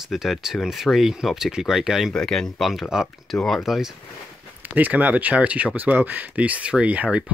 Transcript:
of the Dead 2 and 3. Not a particularly great game, but again, bundle it up, do alright with those. These come out of a charity shop as well. These three Harry